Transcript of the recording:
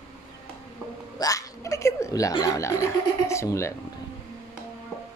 Ulang, ulang, ulang, ulang. Semula.